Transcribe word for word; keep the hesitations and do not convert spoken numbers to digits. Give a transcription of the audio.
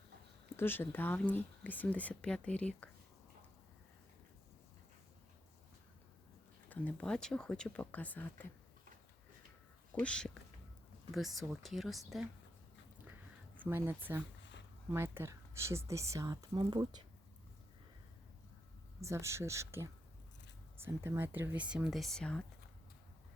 Дуже давній, вісімдесят п'ятий рік. Хто не бачив, хочу показати. Кущик високий росте. В мене це метр шістдесят, мабуть. Завширшки сантиметрів вісімдесят.